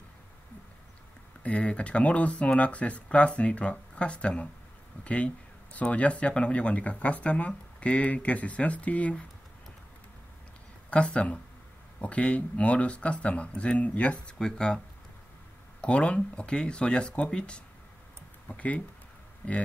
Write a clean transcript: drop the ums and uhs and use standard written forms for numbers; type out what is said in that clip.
Katika models tunaona access class inaitwa customer. Okay, so just hapa nakuja kuandika customer. Okay, case sensitive, customer. Okay, models customer, then just kuweka colon. Okay, so just copy it. Okay, yeah.